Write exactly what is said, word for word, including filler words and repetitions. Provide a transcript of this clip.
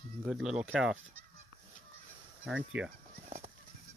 Good little calf, aren't you?